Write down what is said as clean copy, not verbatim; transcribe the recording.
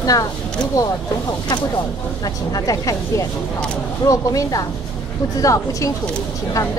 那如果总统看不懂，那请他再看一遍。好，如果国民党不知道不清楚，请他们。